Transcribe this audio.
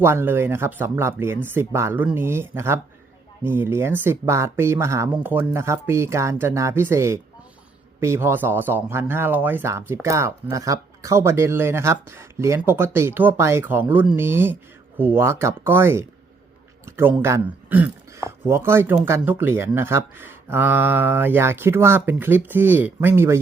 วันเลยนะครับสำหรับเหรียญ10 บาทรุ่นนี้นะครับ นี่เหรียญ10 บาทปีมหามงคลนะครับ ปีกาญจนาภิเษก ปีพศ 2539 นะครับ เข้าประเด็นเลยนะครับ เหรียญปกติทั่วไปของรุ่นนี้ หัวกับก้อย ตรงกัน หัวก้อยตรงกันทุกเหรียญนะครับ อย่าคิดว่าเป็นคลิปที่ไม่มีประโยชน์